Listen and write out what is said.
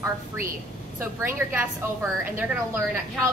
Are free. So bring your guests over and they're going to learn how